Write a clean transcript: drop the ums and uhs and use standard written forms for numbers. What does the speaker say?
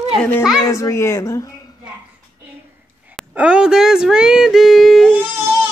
And then there's Rihanna. Oh, there's Randy.